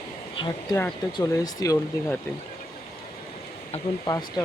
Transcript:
হাঁটতে হাঁটতে চলে এসেছি ওল্ড দীঘাতে। এখন 5টা।